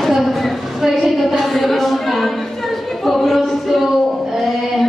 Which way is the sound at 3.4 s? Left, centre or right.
Centre.